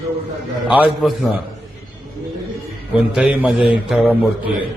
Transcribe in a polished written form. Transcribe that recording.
आजपासनं कोणत्याही माझ्या इंस्टाग्रामवरती.